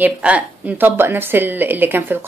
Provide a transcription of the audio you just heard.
يبقى نطبق نفس اللي كان في.